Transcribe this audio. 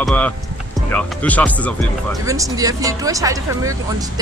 Aber ja, du schaffst es auf jeden Fall. Wir wünschen dir viel Durchhaltevermögen und